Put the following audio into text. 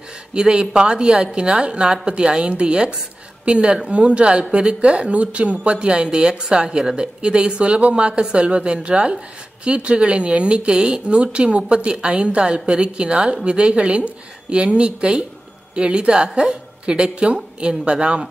இதை பாதியாக்கினால் 45x, பின்னர் 3ஆல் பெருக்க 135x ஆகிறது. இதை சுலபமாக சொல்வதென்றால் கீற்றுகளின் எண்ணிக்கையை 135ஆல் பெருக்கினால் விதைகளின் எண்ணிக்கை எளிதாக கிடைக்கும் என்பதாம்.